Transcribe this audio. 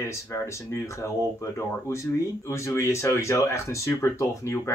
Werden ze nu geholpen door Uzui. Uzui is sowieso echt een super tof nieuw